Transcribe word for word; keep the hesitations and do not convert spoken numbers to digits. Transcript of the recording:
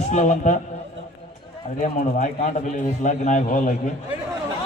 ಅಂತ. ಅದೇನ್ ಮಾಡೋದು? I can't believe is luck. ನಾಯಿ ಹೋಲಕ್ಕಿ.